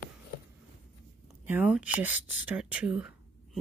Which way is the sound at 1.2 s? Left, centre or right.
Centre.